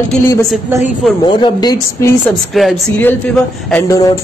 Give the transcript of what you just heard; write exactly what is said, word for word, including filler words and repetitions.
के लिए बस इतना ही। For more updates please subscribe Serial Fever and do not.